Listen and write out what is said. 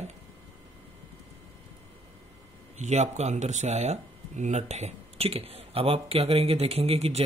ये आपका अंदर से आया नट है, ठीक है। अब आप क्या करेंगे, देखेंगे कि।